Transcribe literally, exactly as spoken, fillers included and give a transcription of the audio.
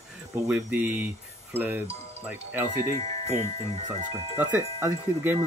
But with the flip like L C D, boom, inside the screen. That's it. As you can see, the game is